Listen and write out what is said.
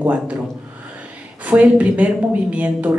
Fue el primer movimiento.